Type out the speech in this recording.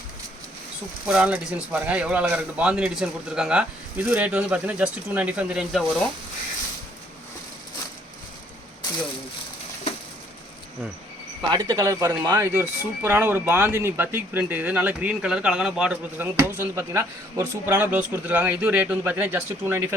சூப்பரான டிசைன்ஸ் பாருங்கள், எவ்வளோ அழகாக இருக்குது. பாந்தினி டிசைன் கொடுத்துருக்காங்க. இது ரேட் வந்து பார்த்தீங்கன்னா ஜஸ்ட் 295 இந்த ரேஞ்ச் தான் வரும். இங்க வாங்க. இப்போ அடுத்த கலர் பாருங்கம்மா. இது ஒரு சூப்பரான ஒரு பாந்தினி பத்திக் பிரிண்ட். இது நல்ல க்ரீன் கலருக்கு அழகான பார்டர் கொடுத்துருக்காங்க. ப்ளவுஸ் வந்து பார்த்தீங்கன்னா ஒரு சூப்பரான ப்ளவுஸ் கொடுத்துருக்காங்க. இது ரேட் வந்து பார்த்தீங்கன்னா ஜஸ்ட் 295.